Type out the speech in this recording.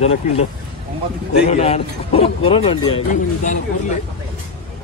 ಜನ field corona.